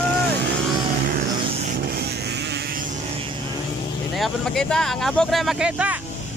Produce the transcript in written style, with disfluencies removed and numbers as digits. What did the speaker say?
Di na yapon makita, ang abog na makita.